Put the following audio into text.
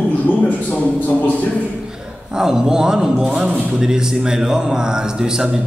Dos números que são positivos? Ah, um bom ano, poderia ser melhor, mas Deus sabe de